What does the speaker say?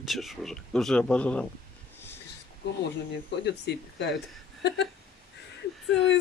Че ж уже обожрал. Сколько можно, мне ходят все и пихают. Целые.